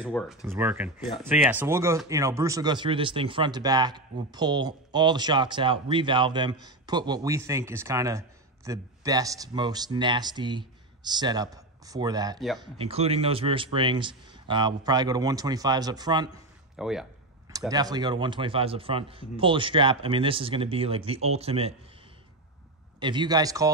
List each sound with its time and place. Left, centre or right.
0.0 s speech: centre
16.7 s speech: centre
17.5 s speech: centre
22.9 s speech: centre